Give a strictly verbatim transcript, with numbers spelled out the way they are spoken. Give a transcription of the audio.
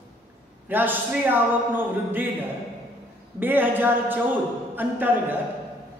રાષ્ટ્રીય આવકનો વૃદ્ધિ દર બે હજાર ચૌદ અંતર્ગત.